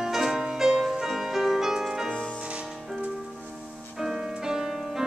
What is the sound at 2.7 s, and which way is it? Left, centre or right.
Music, centre.